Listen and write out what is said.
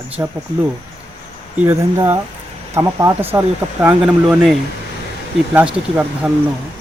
అధ్యాపకులు ఈ విధంగా తమ పాఠశాల యొక్క ప్రాంగణంలోనే ఈ ప్లాస్టిక్ వ్యర్థాలను.